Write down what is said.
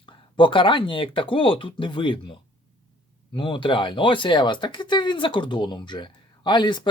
Покарання як такого тут не видно. Ну, от реально, ось Евас, так і він за кордоном вже. Аліс.